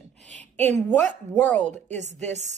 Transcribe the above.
In what world is this?